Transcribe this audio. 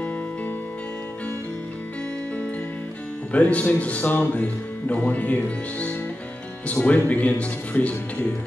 Well, Betty sings a song that no one hears as the wind begins to freeze her tears.